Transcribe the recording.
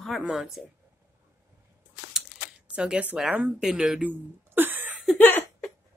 Heart monitor. So guess what I'm finna do?